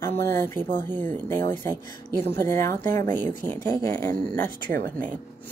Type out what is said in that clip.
I'm one of those people who, they always say, you can put it out there, but you can't take it, and that's true with me.